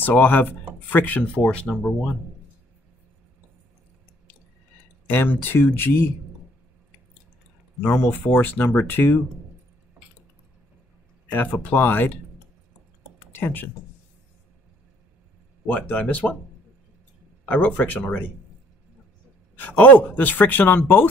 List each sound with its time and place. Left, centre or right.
0.0 s speech: left; by 2.1 s centre
5.0 s speech: left
7.8 s speech: left
11.2 s speech: left
13.3 s speech: left
15.6 s speech: left
17.5 s speech: left
19.5 s speech: left